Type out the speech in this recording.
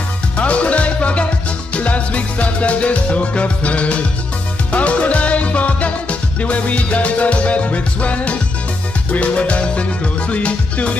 How could I forget last week Saturday Soca Fest? How could I forget the way we danced and wet with sweat? We were dancing closely to the